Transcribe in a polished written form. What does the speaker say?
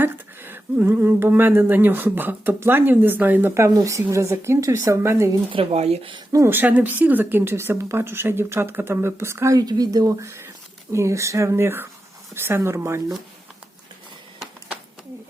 Бо в мене на нього багато планів, не знаю, напевно, всіх вже закінчився, в мене він триває. Ну, ще не всіх закінчився, бо бачу, ще дівчатка там випускають відео, і ще в них все нормально.